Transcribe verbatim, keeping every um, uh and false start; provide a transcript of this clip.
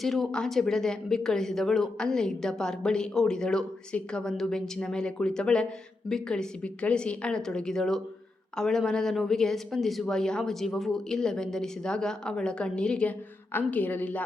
ಉಸಿರು ಆಚೆ ಬಿಡದೆ ಬಿಕ್ಕಳಿಸಿದವಳು ಅಲ್ಲೇ ಇದ್ದ ಪಾರ್ಕ್ ಬಳಿ ಓಡಿದಳು. ಸಿಕ್ಕ ಒಂದು ಬೆಂಚಿನ ಮೇಲೆ ಕುಳಿತವಳೇ ಬಿಕ್ಕಳಿಸಿ ಬಿಕ್ಕಳಿಸಿ ಅಳತೊಡಗಿದಳು. ಅವಳ ಮನದ ನೋವಿಗೆ ಸ್ಪಂದಿಸುವ ಯಾವ ಜೀವವೂ ಇಲ್ಲವೆಂದೆನಿಸಿದಾಗ ಅವಳ ಕಣ್ಣೀರಿಗೆ ಅಂಕೆ ಇರಲಿಲ್ಲ.